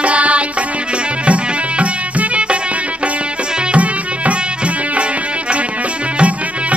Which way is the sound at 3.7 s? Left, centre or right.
Right.